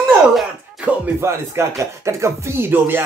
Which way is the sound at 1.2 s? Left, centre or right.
Right.